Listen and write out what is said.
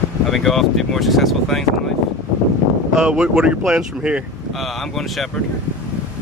I can go off and do more successful things in life. What are your plans from here? I'm going to Shepherd.